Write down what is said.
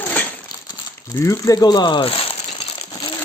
Büyük Legolar.